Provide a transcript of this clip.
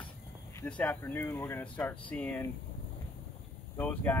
This afternoon, we're going to start seeing those guys.